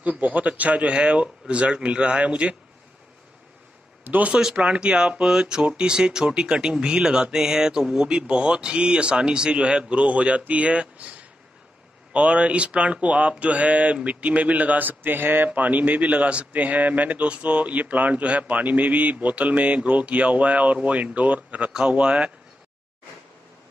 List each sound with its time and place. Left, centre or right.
0.0 s speech: right
4.1 s speech: right
4.4 s speech: centre; by 15.5 s right
15.5 s speech: right
21.7 s speech: centre